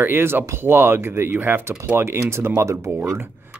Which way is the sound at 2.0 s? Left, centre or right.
Right.